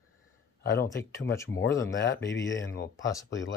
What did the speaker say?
I don't think too much more than that, maybe in possibly